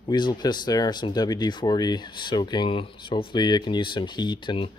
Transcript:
Weasel piss there, some WD-40 soaking. So hopefully I can use some heat and